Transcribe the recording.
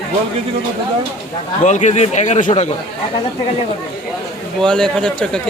বল KG কত দাদা? বল KG 1100 টাকা। বোয়াল 1000 টাকা।